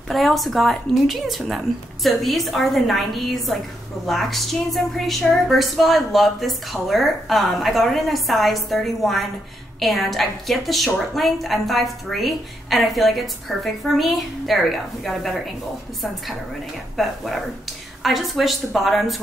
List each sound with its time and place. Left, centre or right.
0.1 s a woman's voice: centre
16.9 s a woman's voice: centre